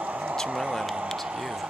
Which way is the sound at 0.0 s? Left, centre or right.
Right.